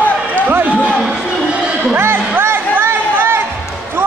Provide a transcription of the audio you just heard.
Good. Legs, legs, legs, legs.